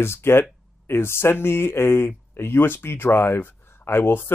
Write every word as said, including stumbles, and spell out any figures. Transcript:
Is get is send me a, a U S B drive. I will fill.